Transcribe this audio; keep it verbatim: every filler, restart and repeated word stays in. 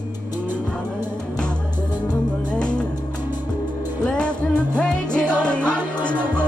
Mm-hmm. With a number left in the pages.